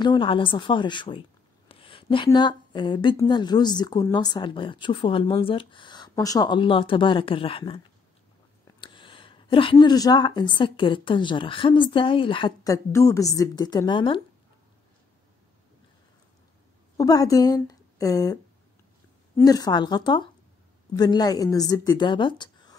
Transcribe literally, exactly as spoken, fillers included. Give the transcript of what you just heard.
لون على صفار شوي. نحنا بدنا الرز يكون ناصع البياض. شوفوا هالمنظر ما شاء الله تبارك الرحمن. رح نرجع نسكر الطنجرة خمس دقايق لحتى تذوب الزبدة تماما، وبعدين نرفع الغطا وبنلاقي انه الزبدة دابت.